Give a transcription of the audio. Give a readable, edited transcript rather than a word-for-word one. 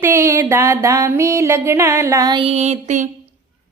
ते, दादा मी लग्नाला येते.